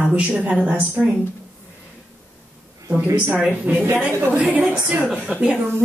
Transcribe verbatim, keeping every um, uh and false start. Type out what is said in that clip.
We should have had it last spring. Don't get me started. We didn't get it, but we're gonna get it soon. We have a